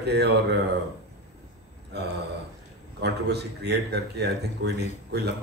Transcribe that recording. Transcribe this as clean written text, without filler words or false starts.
के और controversy create करके I think कोई नहीं, कोई लंबा।